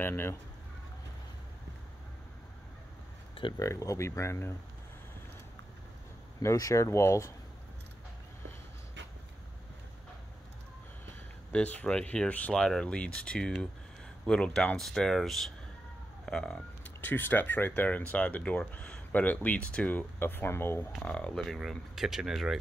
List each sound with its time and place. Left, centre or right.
0.0 s speech: left
3.5 s speech: left
6.4 s speech: left
11.5 s speech: centre
16.8 s speech: left
21.0 s speech: centre
21.9 s speech: centre